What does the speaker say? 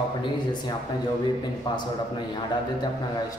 Open जैसे अपना जो भी पिन पासवर्ड अपना यहाँ डाल देते हैं अपना गाइस।